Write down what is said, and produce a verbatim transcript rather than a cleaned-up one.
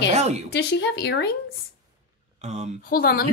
Value. Does she have earrings? Um, Hold on, let me.